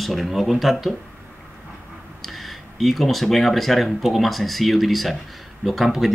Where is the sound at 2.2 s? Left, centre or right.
Centre.